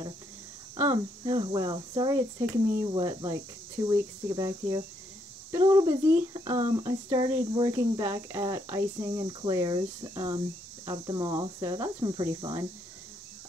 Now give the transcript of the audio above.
Oh, well, sorry it's taken me, what, like 2 weeks to get back to you. Been a little busy. I started working back at Icing and Claire's out at the mall, so that's been pretty fun.